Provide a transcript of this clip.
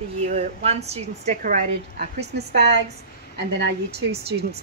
The Year 1 students decorated our Christmas bags, and then our Year 2 students